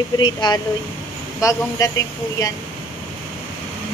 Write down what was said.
Hybrid alloy. Bagong dating po yan.